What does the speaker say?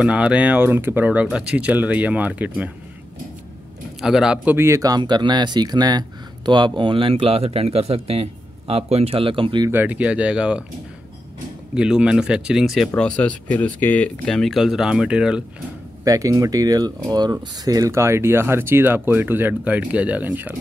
बना रहे हैं और उनकी प्रोडक्ट अच्छी चल रही है मार्केट में। अगर आपको भी ये काम करना है, सीखना है, तो आप online class attend कर सकते हैं। आपको इंशाल्लाह कंप्लीट गाइड किया जाएगा। ग्लू मैन्युफैक्चरिंग से प्रोसेस, फिर उसके chemicals, raw material, packing material और सेल का आइडिया, हर चीज़ आपको A to Z guide किया जाएगा इंशाल्लाह।